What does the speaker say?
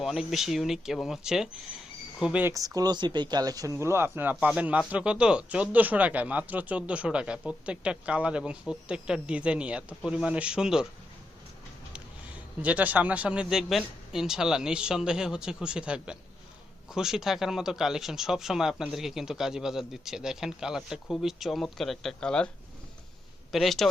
অনেক বেশি ইউনিক এবং হচ্ছে খুবই এক্সক্লুসিভ এই কালেকশনগুলো আপনারা পাবেন মাত্র কত? 1400 টাকায়, মাত্র 1400 টাকায়। প্রত্যেকটা কালার এবং প্রত্যেকটা ডিজাইনই এত পরিমাণে সুন্দর, যেটা সামনাসামনি দেখবেন ইনশাল্লাহ নিঃসন্দেহে হচ্ছে খুশি থাকবেন। খুশি থাকার মতো কালেকশন সব সময় আপনাদেরকে কিন্তু কাজী বাজার দিচ্ছে। দেখেন কালারটা খুবই চমৎকার একটা কালার, প্রাইসটা।